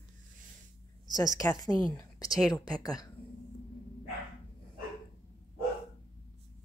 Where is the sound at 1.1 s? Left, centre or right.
Centre.